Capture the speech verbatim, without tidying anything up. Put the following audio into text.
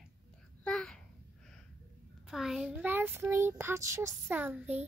By Leslie Patricelli.